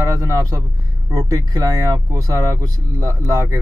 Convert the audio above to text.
जनाब सब रोटी खिलाएं आपको, सारा कुछ ला के।